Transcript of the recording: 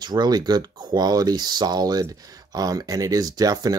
It's really good quality, solid, and it is definitely